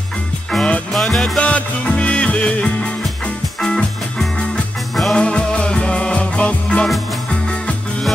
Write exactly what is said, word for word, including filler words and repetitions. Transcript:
Kad mane dar tu myli. La la bamba.